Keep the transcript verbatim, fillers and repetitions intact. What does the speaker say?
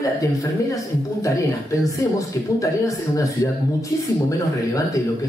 De enfermeras en Punta Arenas. Pensemos que Punta Arenas es una ciudad muchísimo menos relevante de lo que